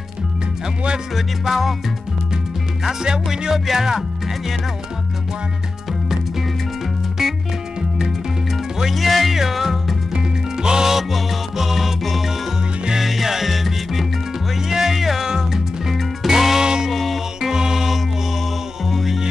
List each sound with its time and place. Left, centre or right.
1.1 s music: centre
3.0 s music: right
3.5 s speech: centre
8.9 s music: centre
10.1 s music: right
10.9 s music: centre
15.2 s music: right
15.9 s music: centre
16.6 s music: right
16.9 s music: centre
17.4 s music: centre
18.9 s music: centre